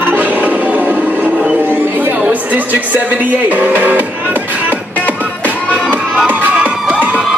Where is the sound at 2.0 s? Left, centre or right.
Right.